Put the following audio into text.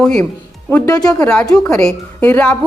मोहीम उद्योजक राजू खरे राबवत.